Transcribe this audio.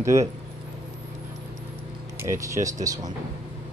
Do it. It's just this one.